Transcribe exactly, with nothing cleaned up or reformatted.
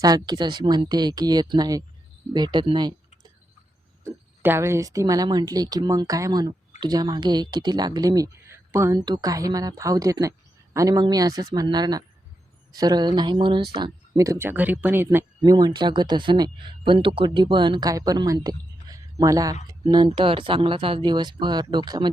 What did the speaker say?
सारखीच अशी म्हणते की येत नाही, भेटत नाही. त्यावेळेस ती मला म्हटली की मग काय म्हणू, तुझ्या मागे किती लागले मी, पण तू काही मला भाव देत नाही. आणि मग मी असंच म्हणणार ना, सरळ नाही म्हणून सांग, मी तुमच्या घरी पण येत नाही. मी म्हटलं अगं तसं नाही, पण तू कधी पण काय पण म्हणते. मला नंतर चांगलाच आज दिवसभर डोक्यामध्ये.